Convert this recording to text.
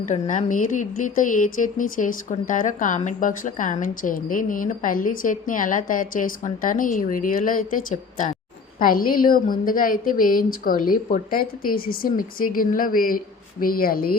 మీరు ఇడ్లీతో ఏ చట్నీ చేసుకుంటారో కామెంట్ బాక్స్లో కామెంట్ చేయండి. నేను పల్లీ చట్నీ ఎలా తయారు చేసుకుంటానో ఈ వీడియోలో అయితే చెప్తాను. పల్లీలు ముందుగా అయితే వేయించుకోవాలి. పొట్టు అయితే తీసేసి మిక్సీ గిన్నెలో వేయాలి.